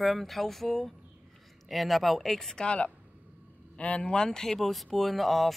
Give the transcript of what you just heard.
Firm tofu and about 8 scallop and 1 tablespoon of